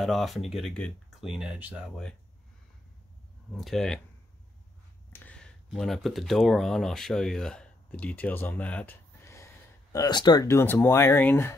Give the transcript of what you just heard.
That off and you get a good clean edge that way. Okay. When I put the door on, I'll show you the details on that. Start doing some wiring.